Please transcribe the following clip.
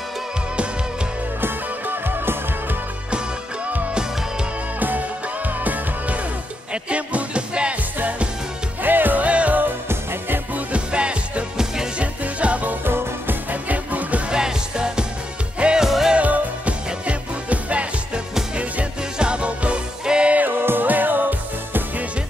É tempo de festa, eu, é tempo de festa porque a gente já voltou. É tempo de festa, eu, é tempo de festa porque a gente já voltou. Eu, porque a gente.